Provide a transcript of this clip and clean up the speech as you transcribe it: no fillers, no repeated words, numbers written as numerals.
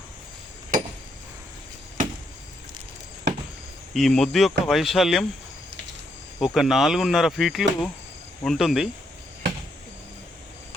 ఈ మొద్దు యొక్క వైశాల్యం ఒక 4.5 ఫీట్లు ఉంటుంది.